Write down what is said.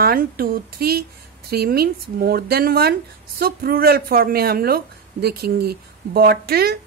1 2 3, 3 means more than one, so plural form में हम लोग देखेंगे। बॉटल।